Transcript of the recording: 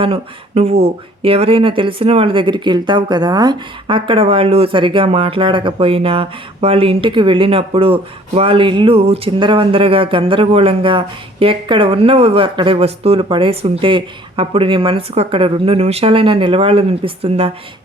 నువ్వు ఎవరైనా తెలిసిన వాళ్ళ దగ్గరికి వెళ్తావు కదా, అక్కడ వాళ్ళు సరిగా మాట్లాడకపోయినా వాళ్ళ ఇంటికి వెళ్ళినప్పుడు వాళ్ళ ఇల్లు చిందరవందరగా గందరగోళంగా ఎక్కడ ఉన్న అక్కడ వస్తువులు పడేసి ఉంటే అప్పుడు నీ మనసుకు అక్కడ 2 నిమిషాలైనా నిలవాలనిపిస్తుందా?